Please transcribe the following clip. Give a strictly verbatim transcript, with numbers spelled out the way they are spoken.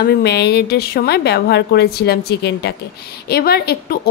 আমি ম্যারিনেটের সময় ব্যবহার করেছিলাম চিকেনটাকে। এবার একটু।